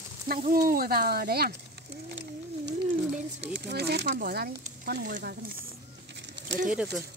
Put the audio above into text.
Mạnh không ngồi vào đấy à? Thôi dép con bỏ ra đi. Con ngồi vào cái này. Thế được rồi.